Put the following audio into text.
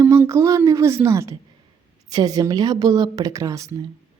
Могла не визнати, ця земля була прекрасною.